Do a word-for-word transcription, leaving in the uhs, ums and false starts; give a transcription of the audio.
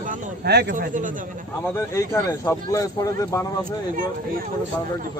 আমাদের এইখানে সবগুলো স্পটে যে বানর আছে, এগুলো এই স্পটে বানরের।